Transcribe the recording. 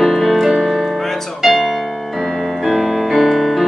Alright, so.